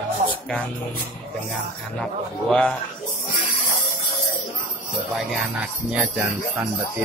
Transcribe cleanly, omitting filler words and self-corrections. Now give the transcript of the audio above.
Bukan dengan anak dua. Coba ini anaknya jantan betina.